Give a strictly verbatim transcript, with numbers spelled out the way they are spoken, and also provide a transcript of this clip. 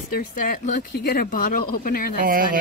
Their set. Look, you get a bottle opener. That's funny.